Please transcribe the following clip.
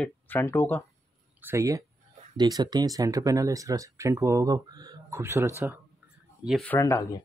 Front होगा, सही है, देख सकते हैं सेंटर पैनल है, इस तरह से प्रिंट हुआ होगा खूबसूरत सा। ये फ्रंट आ गया।